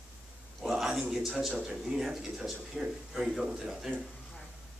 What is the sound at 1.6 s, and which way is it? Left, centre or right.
Speech, centre.